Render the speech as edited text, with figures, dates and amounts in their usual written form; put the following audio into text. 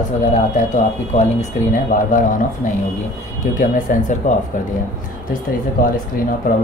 वगैरह आता है तो आपकी कॉलिंग स्क्रीन है बार बार ऑन ऑफ नहीं होगी, क्योंकि हमने सेंसर को ऑफ कर दिया। तो इस तरीके से call screen off problem.